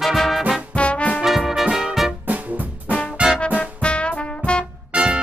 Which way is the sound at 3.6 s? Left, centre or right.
Left.